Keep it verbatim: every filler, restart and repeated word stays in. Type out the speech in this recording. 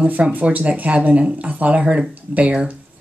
The front porch of that cabin, and I thought I heard a bear.